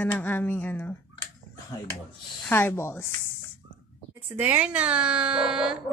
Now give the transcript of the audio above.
Ng aming ano, Highballs. Highballs. It's there na!